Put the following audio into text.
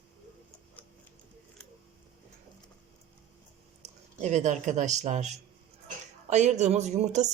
Evet arkadaşlar. Ayırdığımız yumurta